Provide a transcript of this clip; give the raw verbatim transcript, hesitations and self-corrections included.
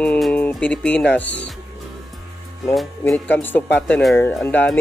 Pilipinas, no? When it comes to fattener, ang dami.